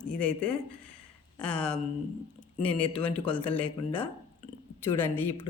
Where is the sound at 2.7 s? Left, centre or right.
Centre.